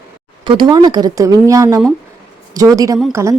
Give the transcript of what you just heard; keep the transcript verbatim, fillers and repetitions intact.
பொதுவான கருத்து, விஞ்ஞானமும் ஜோதிடமும் கலந்து.